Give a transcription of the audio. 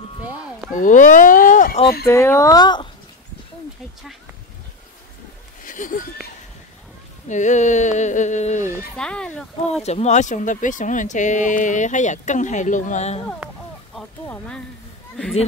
Ủa, ô béo. Ừ. Ô, chấm mò xong ta biết xong rồi chơi hay là căng hay luôn mà. Ở tua mà. Gì?